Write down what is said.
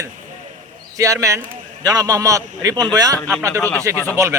Chairman জনাব মোহাম্মদ রিপন ভূঁইয়া আপনাদের উদ্দেশ্যে কিছু বলবেন।